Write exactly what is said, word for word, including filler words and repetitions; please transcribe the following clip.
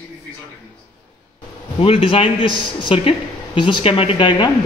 We will design this circuit. This is the schematic diagram.